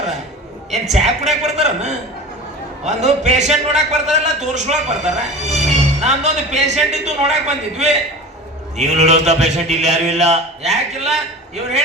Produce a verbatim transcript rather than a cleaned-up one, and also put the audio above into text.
ಏನ್ ಚಾ ಕುಡಿಯಕ್ ಬರ್ತಾರನ? ಒಂದು ಪೇಷಂಟ್ ನೋಡಕ್ ಬರ್ತಾರಲ್ಲ, ತೋರ್ಸ್ಕೊಳಕ್ ಬರ್ತಾರ. ನಮ್ದೊಂದು ಪೇಷಂಟ್ ಇತ್ತು, ನೋಡಕ್ ಬಂದಿದ್ವಿ. ನೀವು ನೋಡುವಂತ ಪೇಷಂಟ್ ಇಲ್ಲಿ ಯಾರು ಇಲ್ಲ. ಯಾಕಿಲ್ಲ? ಇವ್ರು.